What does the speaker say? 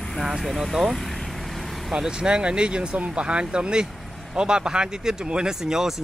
ណាសួនអូតូ។ បាទដូច្នេះថ្ងៃនេះយើងសូមបង្ហាញត្រឹមនេះ។ អូបាទបង្ហាញតិចទៀតជាមួយនឹងសញ្ញោ។